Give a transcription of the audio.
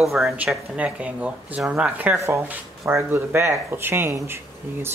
Over and check the neck angle, because if I'm not careful, where I glue the back will change. You can